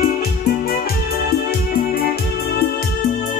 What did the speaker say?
(no speech)